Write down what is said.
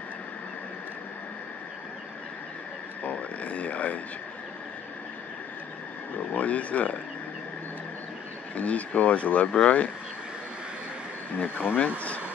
Oh, any age. But what is that? Can you guys elaborate in the comments?